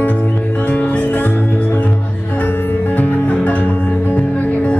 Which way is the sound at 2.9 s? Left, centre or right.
Left.